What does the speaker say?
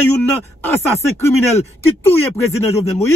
Youn nan asasen kriminèl ki touye prezidan Jovenel Moïse.